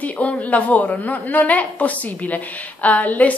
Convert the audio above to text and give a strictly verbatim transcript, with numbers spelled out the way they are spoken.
Un lavoro, no, non è possibile. Uh, le